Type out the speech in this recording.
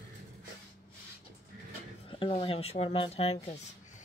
I only have a short amount of time because